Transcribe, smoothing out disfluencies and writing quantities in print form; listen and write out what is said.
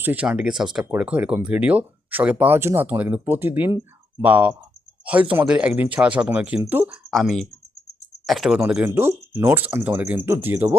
চ্যানেলটিকে সাবস্ক্রাইব করে রেখো এরকম ভিডিও সঙ্গে পাওয়ার জন্য। আর তোমাদের কিন্তু প্রতিদিন বা হয়তো তোমাদের একদিন ছাড়া ছাড়া তোমাদের কিন্তু আমি একটা করে তোমাদের কিন্তু নোটস আমি তোমাদের কিন্তু দিয়ে দেবো।